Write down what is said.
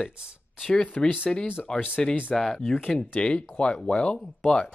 States. Tier 3 cities are cities that you can date quite well, but